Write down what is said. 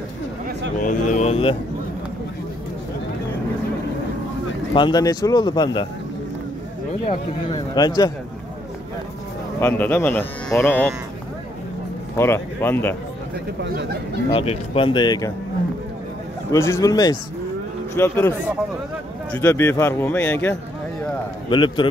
Bo'ldi, bo'ldi. Panda necha pul bo'ldi panda? O'ylayapti, bilmayman. Qancha? Pandada mana qora, oq. Qora panda. Haqiqiy panda ekan. O'zingiz bilmaysiz. Ushlab turibsiz. Juda befarq bo'lmang aka. Bilib turib.